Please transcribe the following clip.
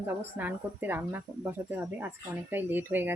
যাবো স্নান করতে, রান্না বসাতে হবে। আজকে অনেকটাই লেট হয়ে গেছে।